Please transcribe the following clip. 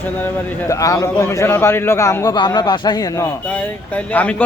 আমরা কমিশনার বাড়ির লোক, আমরা বাসা হিয়েন। আমি।